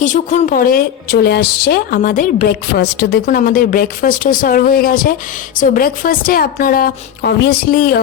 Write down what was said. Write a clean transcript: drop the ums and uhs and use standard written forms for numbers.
কিছুক্ষণ পরে চলে আসছে আমাদের ব্রেকফাস্ট। দেখুন, আমাদের ব্রেকফাস্টও সার্ভ হয়ে গেছে। সো ব্রেকফাস্টে আপনারা অবভিয়াসলি